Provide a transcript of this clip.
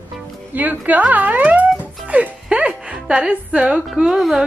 You guys! That is so cool though.